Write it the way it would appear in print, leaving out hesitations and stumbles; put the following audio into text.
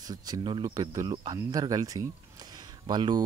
చిన్నోళ్ళు పెద్దోళ్ళు అందరు కలిసి వాళ్ళు.